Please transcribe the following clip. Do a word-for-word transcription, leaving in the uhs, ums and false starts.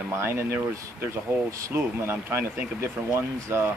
Mine, and there was there's a whole slew of them, and I'm trying to think of different ones. Uh,